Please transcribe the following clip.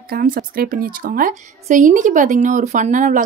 மறக்காம சப்ஸ்கிரைப் பண்ணி வச்சுக்கோங்க. ஸோ இன்றைக்கி பார்த்தீங்கன்னா ஒரு ஃபன்னான vlog.